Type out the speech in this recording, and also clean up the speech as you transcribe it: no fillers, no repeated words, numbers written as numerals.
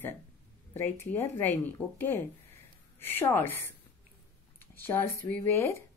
Right here rainy. Okay. Shorts. Shorts we wear.